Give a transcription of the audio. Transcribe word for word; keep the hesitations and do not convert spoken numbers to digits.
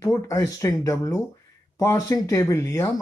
Put a string W, parsing table M.